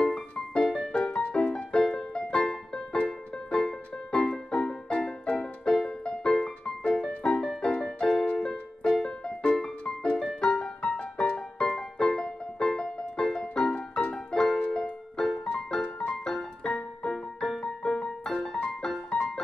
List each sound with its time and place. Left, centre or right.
0.0 s music: centre
4.5 s music: left
5.8 s music: centre